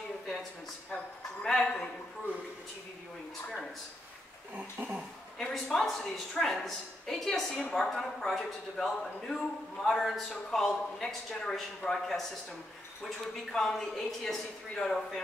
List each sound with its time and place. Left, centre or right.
1.4 s a man's voice: centre
4.6 s speech: right
5.4 s a woman's voice: centre